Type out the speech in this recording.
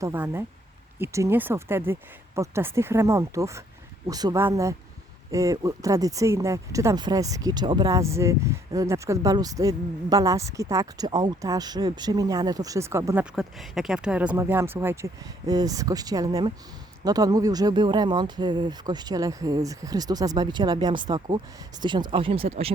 I czy nie są wtedy podczas tych remontów usuwane tradycyjne, czy tam freski, czy obrazy, na przykład balaski, tak, czy ołtarz, przemieniane to wszystko, bo na przykład jak ja wczoraj rozmawiałam, słuchajcie, z kościelnym, no to on mówił, że był remont w kościele Chrystusa Zbawiciela w Białymstoku z 1880.